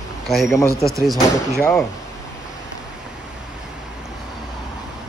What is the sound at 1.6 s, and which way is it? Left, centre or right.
Speech, centre.